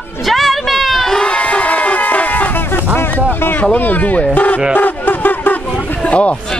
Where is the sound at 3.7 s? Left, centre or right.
Left.